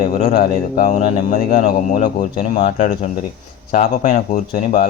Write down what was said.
ఎవరూ రాలేదు. కావున నెమ్మదిగా ఒక మూల కూర్చొని మాట్లాడుచుండిరి. చాపపైన కూర్చొని.